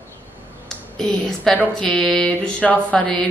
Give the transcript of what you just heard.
E spero che riuscirò a fare